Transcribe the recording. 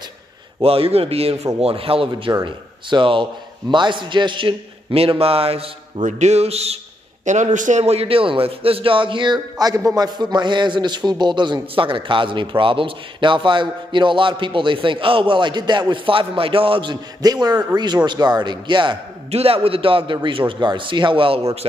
Well, you're going to be in for one hell of a journey. So my suggestion, minimize, reduce, and understand what you're dealing with. This dog here, I can put my hands in this food bowl. It's not going to cause any problems. Now, if I, you know, a lot of people, they think, oh, well, I did that with 5 of my dogs and they weren't resource guarding. Yeah, do that with a dog that resource guards. See how well it works out.